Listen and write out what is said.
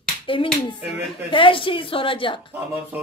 Emin misin? Evet, ben- Her şeyi soracak. Tamam, sor.